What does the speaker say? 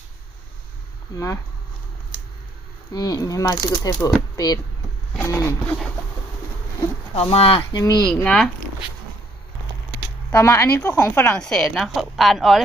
นะ นี่มีมาจิกเทปปิด ต่อมายังมีอีกนะ ต่อมาอันนี้ก็ของฝรั่งเศสนะเขาอ่านออก